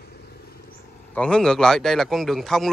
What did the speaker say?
Còn hướng ngược lại, đây là con đường thông.